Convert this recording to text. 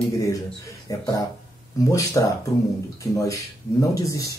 Igreja é para mostrar para o mundo que nós não desistimos.